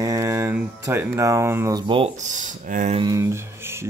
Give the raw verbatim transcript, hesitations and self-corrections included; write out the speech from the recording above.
And tighten down those bolts, and she